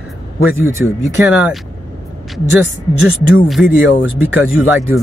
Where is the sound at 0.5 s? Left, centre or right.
Centre.